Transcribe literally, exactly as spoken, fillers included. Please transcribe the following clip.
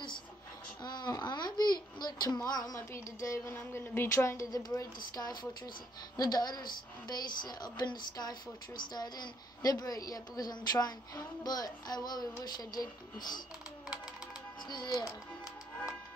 Um, I might be, like, tomorrow might be the day when I'm gonna be trying to liberate the Sky Fortress, the, the other base up in the Sky Fortress that I didn't liberate yet because I'm trying, but I really wish I did. Yeah.